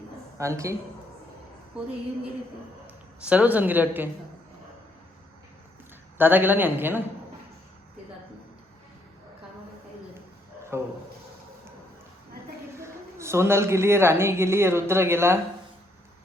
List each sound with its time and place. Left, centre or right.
0.3 s a man's voice: centre
3.2 s a woman's voice: centre
6.1 s a woman's voice: centre
10.7 s a woman's voice: centre
12.8 s speech: centre